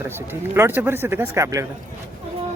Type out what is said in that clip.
ठीक. प्लॉटची परिस्थिती कसं काय आपल्याकडे?